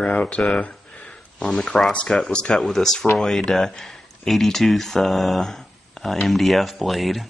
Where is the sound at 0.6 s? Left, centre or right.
Left.